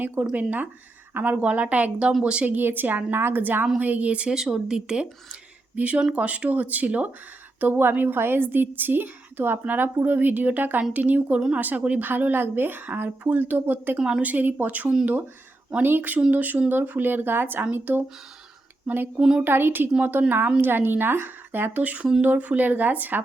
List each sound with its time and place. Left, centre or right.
0.0 s a woman's voice: right
2.6 s speech: right
3.4 s a woman's voice: right
4.4 s speech: centre
5.7 s a woman's voice: right
11.3 s speech: centre
11.6 s a woman's voice: right
19.5 s a woman's voice: right